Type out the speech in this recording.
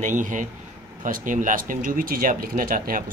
नहीं है, first name last name जो भी चीज़ें आप लिखना चाहते हैं आप।